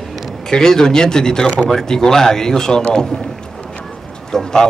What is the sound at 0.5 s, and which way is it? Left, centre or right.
Speech, centre.